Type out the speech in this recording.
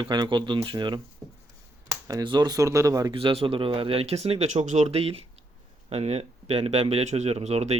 Kaynak olduğunu düşünüyorum. Hani zor soruları var, güzel soruları var. Yani kesinlikle çok zor değil. Hani yani ben bile çözüyorum, zor değil.